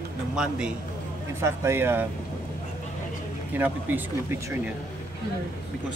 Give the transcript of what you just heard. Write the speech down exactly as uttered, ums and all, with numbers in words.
Ng Monday. In fact, I uh, kinopy-paste ko yung picture niya because.